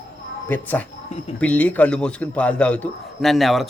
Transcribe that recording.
పిచ్చ పిల్లి కళ్ళు మూసుకుని పాలు తాగుతూ నన్ను ఎవరు.